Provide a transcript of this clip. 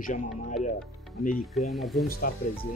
Mamária americana vão estar presentes.